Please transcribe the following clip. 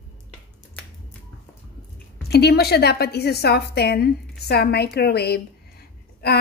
Hindi mo siya dapat isa-soften sa microwave.